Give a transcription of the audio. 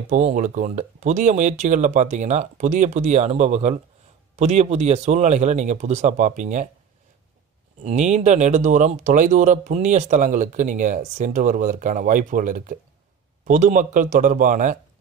எப்பவும் உங்களுக்கு உண்டு. புதிய முயற்சிகளில் பார்த்தீங்கன்னா புதிய புதிய அனுபவங்கள், புதிய புதிய சூழ்நிலைகளை நீங்கள் புதுசாக பார்ப்பீங்க. நீண்ட நெடுதூரம் தொலைதூர புண்ணிய ஸ்தலங்களுக்கு நீங்கள் சென்று வருவதற்கான வாய்ப்புகள் இருக்குது. பொதுமக்கள் தொடர்பான